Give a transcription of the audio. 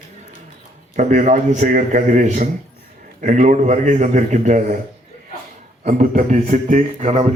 தம்பி ராஜசேகர் கதிரேசன், எங்களோடு வருகை தந்திருக்கின்ற அன்பு தம்பி சித்திக் கணபதி.